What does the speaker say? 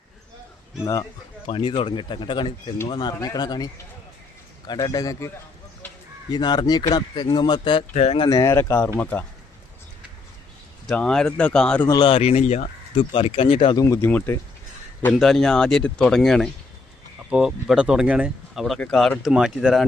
എന്നാ പണി തുടങ്ങിയിട്ട് അങ്ങോട്ട് കണി തെങ്ങുമ്മ നിറഞ്ഞിക്കണ കണി കണ്ടിട്ട് നിങ്ങൾക്ക് ഈ നിറഞ്ഞിക്കണ തെങ്ങുമ്മത്തെ തേങ്ങ നേരെ കാറുമക്ക. ഇതാരത്തെ കാറെന്നുള്ളത് അറിയണില്ല. ഇത് പറിക്കഞ്ഞിട്ട് അതും ബുദ്ധിമുട്ട്. എന്തായാലും ഞാൻ ആദ്യമായിട്ട് തുടങ്ങുകയാണ്. അപ്പോൾ ഇവിടെ തുടങ്ങുകയാണ്. അവിടെയൊക്കെ കാറെടുത്ത് മാറ്റി തരാൻ.